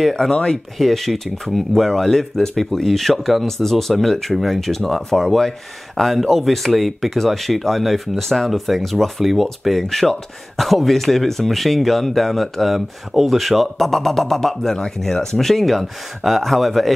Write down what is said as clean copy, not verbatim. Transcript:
And I hear shooting from where I live. There's people that use shotguns. There's also military ranges not that far away. And obviously, because I shoot, I know from the sound of things roughly what's being shot. Obviously, if it's a machine gun down at Aldershot, then I can hear that's a machine gun. However,